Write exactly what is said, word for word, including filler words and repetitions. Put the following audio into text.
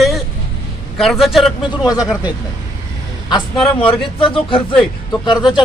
कर्जाच्या रकमेतून वजा करता येत नाही. असणारा मॉर्गेजचा जो खर्च आहे तो कर्जाच्या.